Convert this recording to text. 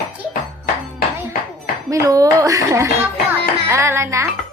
ไม่รู้ ไม่รู้ เอออะไรนะ